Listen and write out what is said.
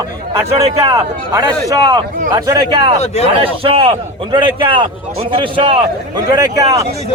800 টাকা, 2800, 800 টাকা, 2800, 29 টাকা, 2900, 29 টাকা।